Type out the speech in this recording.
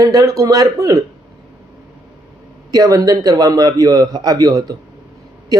ઢંઢણ કુમાર પણ ત્યાં વંદન કરવામાં આવ્યો હતો. ત્યાં.